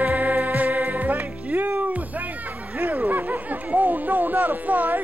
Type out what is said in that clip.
Thank you, thank you. Oh, no, not a fly.